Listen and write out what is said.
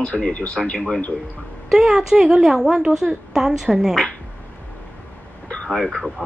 程也就3000块钱左右嘛。对呀，这个2万多是单程哎。太可怕。